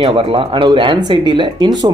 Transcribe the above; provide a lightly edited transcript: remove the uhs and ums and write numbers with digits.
வரலாம். ஆனால் ஒரு ஆன்சைட்டியில்.